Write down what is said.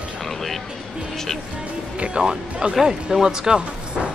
Kind of late. We should get going. Okay, then let's go.